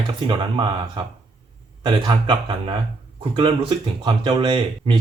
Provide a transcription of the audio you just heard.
กับสิ่งเหล่านั้นมาครับ แต่ในทางกลับกันนะ คุณก็เริ่มรู้สึกถึงความเจ้าเล่ห์มี